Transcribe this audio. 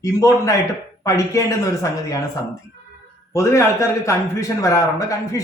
Important ആയിട്ട് പഠിക്കേണ്ടുന്ന ഒരു സംഗതിയാണ് സന്ധി. പൊതുവെ ആൾക്കാർക്ക് കൺഫ്യൂഷൻ വരാറുണ്ട്.